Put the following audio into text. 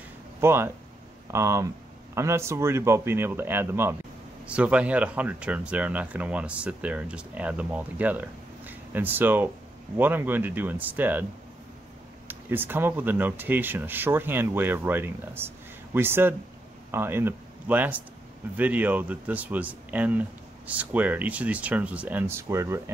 But I'm not so worried about being able to add them up. So if I had 100 terms there, I'm not going to want to sit there and just add them all together. And so what I'm going to do instead is come up with a notation, a shorthand way of writing this. We said in the last video that this was n squared. Each of these terms was n squared, where